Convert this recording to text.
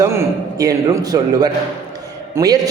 என்றும் சொல்லுவர். முயற்சி.